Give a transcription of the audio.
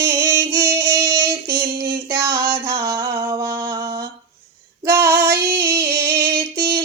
घेतील त्या धावा, गायी येतील.